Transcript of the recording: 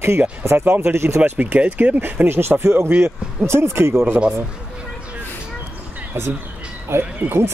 Kriege. Das heißt, warum sollte ich Ihnen zum Beispiel Geld geben, wenn ich nicht dafür irgendwie einen Zins kriege oder sowas? Ja. Also